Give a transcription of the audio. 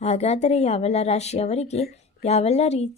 ಹಾಗಾದರೆ ಯಾವೆಲ್ಲ ರಾಶಿಯವರಿಗೆ ಯಾವೆಲ್ಲ ರೀತಿ.